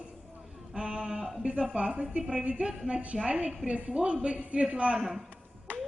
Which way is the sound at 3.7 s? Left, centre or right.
Right.